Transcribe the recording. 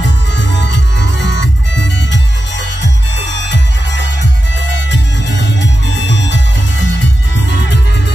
(no speech)